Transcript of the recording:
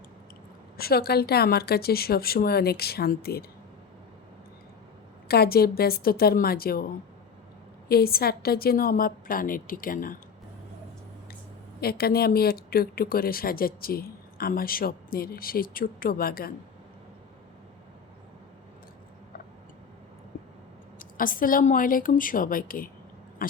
সকালটা আমার কাছে সবসময় অনেক শান্তির। কাজের ব্যস্ততার মাঝেও এই ছাদটা যেন আমার প্রাণের ঠিকানা। এখানে আমি একটু একটু করে সাজাচ্ছি আমার স্বপ্নের সেই ছোট্ট বাগান। আসসালামু আলাইকুম সবাইকে।